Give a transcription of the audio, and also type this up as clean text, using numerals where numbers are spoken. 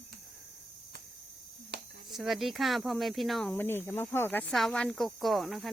สวัสดีค่ะพ่อแม่พี่น้อง มื้อนี้ก็มาพ้อกับสาววันกกอกนะคะ